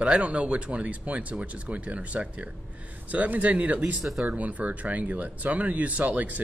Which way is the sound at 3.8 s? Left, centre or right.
Centre.